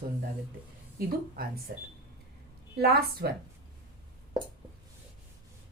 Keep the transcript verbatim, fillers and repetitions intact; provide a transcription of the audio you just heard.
ಒಂದಾಗುತ್ತೆ. ಇದು answer. Last one.